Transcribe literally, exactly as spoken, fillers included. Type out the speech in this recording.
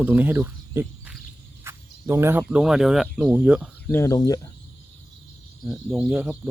ตรงนี้ให้ดูอีก ดงเนี้ยครับดงหน่อยเดียวเนี่ยหนูเยอะเนี่ยดงเยอะ เออดงเยอะครับ